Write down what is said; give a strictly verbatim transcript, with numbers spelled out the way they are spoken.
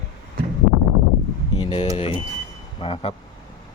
นี่เลย มาครับ